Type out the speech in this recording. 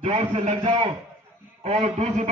जोर से लग जाओ। और दूसरी।